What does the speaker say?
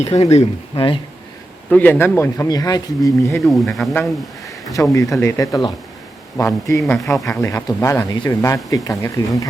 เครื่องดื่มไหม ตู้เย็นด้านบนเขามีให้ทีวีมีให้ดูนะครับ นั่งชมวิวทะเลได้ตลอด วันที่มาเข้าพักเลยครับส่วนบ้านหลังนี้ก็จะเป็นบ้านติดกันก็คือข้างๆ